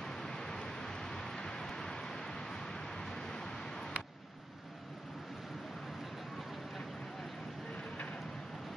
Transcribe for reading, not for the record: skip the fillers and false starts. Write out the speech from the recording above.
(no speech)